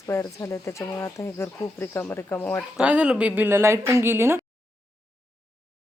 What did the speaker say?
Expire झाले, त्याच्यामुळे आता हे घर खूप रिकामं रिकामं वाटतं. काय झालं बेबीला? लाईट पण गेली ना.